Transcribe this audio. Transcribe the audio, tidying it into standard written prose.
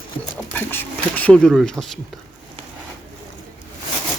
팩소주를 샀습니다.